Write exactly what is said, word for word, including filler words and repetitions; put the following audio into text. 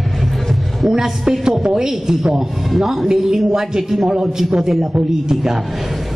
Un aspetto poetico, no? Nel linguaggio etimologico della politica.